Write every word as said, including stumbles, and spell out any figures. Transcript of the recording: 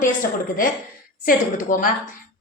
டேஸ்ட்டை கொடுக்குது. சேர்த்து கொடுத்துக்கோங்க.